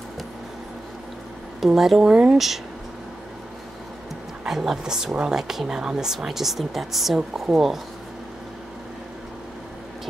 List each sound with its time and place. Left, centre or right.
1.8 s speech: centre
2.0 s speech: centre
2.3 s speech: centre
4.5 s speech: centre